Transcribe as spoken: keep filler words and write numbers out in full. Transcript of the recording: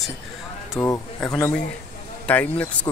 তো এখন আমি টাইম ল্যাপস।